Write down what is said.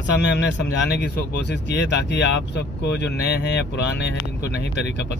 में हमने समझाने की कोशिश की है ताकि आप सबको जो नए हैं या पुराने हैं जिनको नहीं तरीका पता।